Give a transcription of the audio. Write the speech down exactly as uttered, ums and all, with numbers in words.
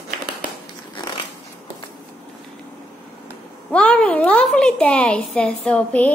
What a lovely day, said Sophie.